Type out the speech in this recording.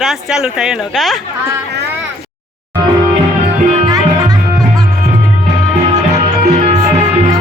રાસ ચાલુ થાય એનો કા?